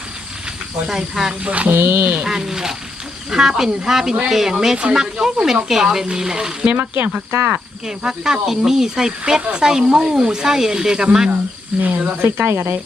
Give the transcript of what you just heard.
ใส่ผัก นี่ อันถ้าเป็นแกงแม่สิมักแห้งเป็นแกงแบบนี้แหละ แม่มักแกงผักกาด แกงผักกาดตีนมี่ใส่เป็ดใส่หมูใส่อันเดกะมัก แม่นใส่ไก่ก็ได้